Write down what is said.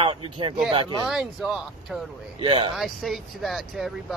Out, you can't go back in. Mine's off totally. Yeah. I say to that to everybody.